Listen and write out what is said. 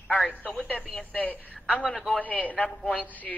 All right, so with that being said, I'm going to go ahead and I'm going to